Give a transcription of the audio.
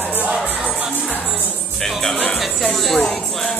C'est un caméra. Oui.